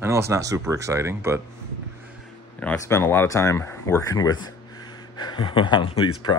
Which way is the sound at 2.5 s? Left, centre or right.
Centre.